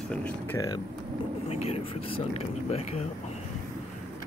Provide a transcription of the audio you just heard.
Finish the cab. Let me get it before the sun comes back out.